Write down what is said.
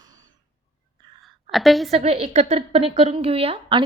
आता हे सगळे एकत्रितपणे करून घेऊया आणि.